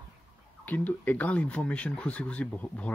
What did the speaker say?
কিন্তু এগাল ইনফৰ্মেশ্যন খুচি খুচি।